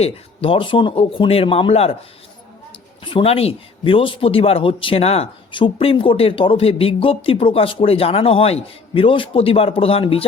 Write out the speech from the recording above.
ধর্ষণ ও খুনের মামলার শুনানি বৃহস্পতিবার হচ্ছে না। সুপ্রিম কোর্টের তরফে বিজ্ঞপ্তি প্রকাশ করে জানানো হয়, বৃহস্পতিবার প্রধান বিচার।